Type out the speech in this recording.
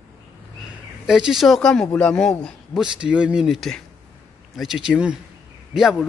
Ekisooka mu bulamu bwo, boost your immunity. Ekyo kimu. Lya.